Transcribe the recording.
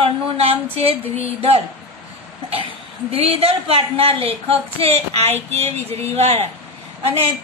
નું નામ છે દ્વિદલ. દ્વિદલ પાઠના લેખક છે આઈ કે વીજળીવાળા અને.